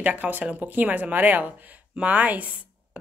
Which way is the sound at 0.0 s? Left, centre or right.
Right.